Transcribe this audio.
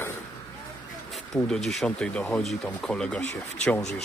W pół do dziesiątej dochodzi, tam kolega się wciąż jeszcze.